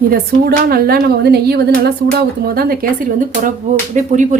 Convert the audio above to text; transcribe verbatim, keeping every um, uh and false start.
இதை சூடாக நல்லா நம்ம வந்து நெய்யை வந்து நல்லா சூடாக ஊற்றும் போது தான் அந்த கேசரி வந்து பொற அப்படியே பொறி பொறி.